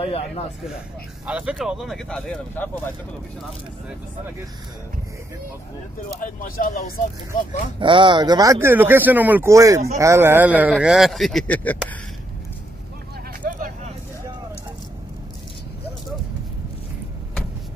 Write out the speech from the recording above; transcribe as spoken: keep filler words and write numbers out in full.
ضيع الناس كذا. على فكرة والله أنا جيت عليه، أنا مش عارف هو بعت لكم location عامل إزاي، بس أنا جيت جيت مظبوط. انت الوحيد ما شاء الله وصلت بالضبط. ها. آه ده بعت لي location ام الكويم. هلا هلا بالغالي.